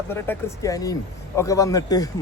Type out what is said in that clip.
ക്രിസ്ത്യാനിയും ഒക്കെ വന്നിട്ട്.